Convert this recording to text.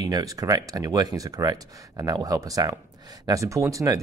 You know it's correct and your workings are correct, and that will help us out. Now it's important to note